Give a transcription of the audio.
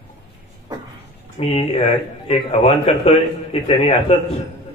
मी एक आवाहन करतोय की त्यांनी असंच.